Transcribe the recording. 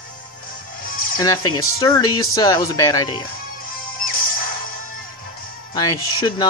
And that thing is sturdy, so that was a bad idea. I should not.